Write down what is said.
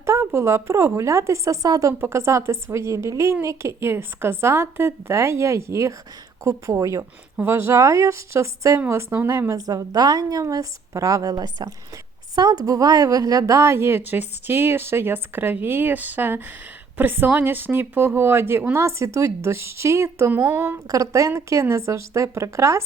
Мета була прогулятися садом, показати свої лілійники і сказати, де я їх купую. Вважаю, що з цими основними завданнями справилася. Сад, буває, виглядає чистіше, яскравіше при сонячній погоді. У нас ідуть дощі, тому картинки не завжди прекрасні.